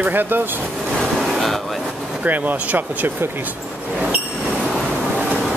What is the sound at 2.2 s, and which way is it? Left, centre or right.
Speech, right.